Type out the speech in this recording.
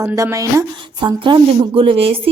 అందమైన సంక్రాంతి ముగ్గులు వేసి.